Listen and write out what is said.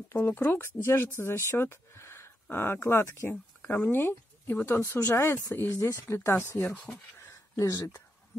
Полукруг держится за счет кладки камней. И вот он сужается, и здесь плита сверху лежит.